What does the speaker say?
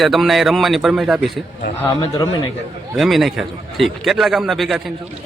તમને એ રમવાની પરમિટ આપી છે? હા, અમે તો રમી નાખ્યા. રમી નાખ્યા છો, ઠીક. કેટલા ગામના ભેગા થઈને છો?